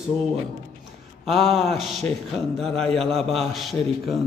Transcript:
Ah, Shekandarayalaba.